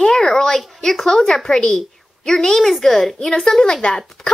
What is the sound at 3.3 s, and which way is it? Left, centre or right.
Speech, left.